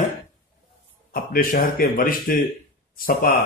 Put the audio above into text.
अपने शहर के वरिष्ठ सपा।